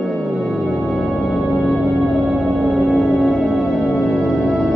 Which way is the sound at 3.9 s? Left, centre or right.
Centre.